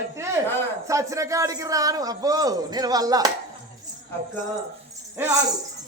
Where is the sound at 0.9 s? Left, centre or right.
Centre.